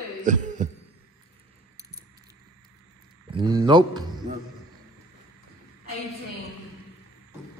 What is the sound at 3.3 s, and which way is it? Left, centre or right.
Speech, centre.